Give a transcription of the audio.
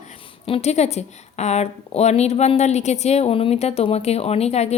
ঠিক আছে। আর অনির্বাণদা লিখেছে, অনুমিতা তোমাকে অনেক আগে।